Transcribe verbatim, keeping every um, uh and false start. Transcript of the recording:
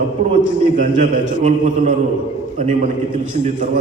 అప్పుడు వచ్చింది ఈ గంజా బ్యాచ్ కోల్పోతున్నారు అని మనకి తెలిసింది తర్వాత.